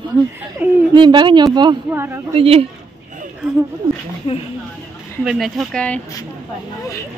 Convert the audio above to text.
Ni bagwi nyobo. Tuji. Bwrwi naithok kai.